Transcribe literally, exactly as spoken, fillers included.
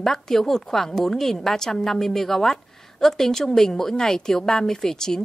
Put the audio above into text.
Bắc thiếu hụt khoảng bốn nghìn ba trăm năm mươi mê ga oát, ước tính trung bình mỗi ngày thiếu ba mươi phẩy chín.